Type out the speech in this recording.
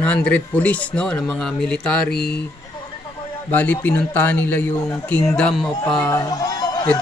100 police, no, ng mga military. Bali pinunta nila yung Kingdom of.